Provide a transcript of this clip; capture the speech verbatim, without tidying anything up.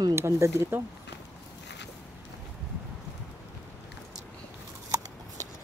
Ganda dito.